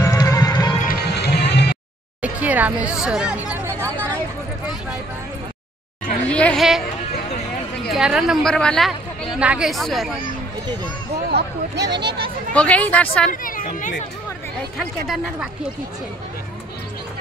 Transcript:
देखिए रामेश्वरम, ये है 11 नंबर वाला नागेश्वर। हो गई दर्शन कंप्लीट। कल केदारनाथ बाकी है पीछे।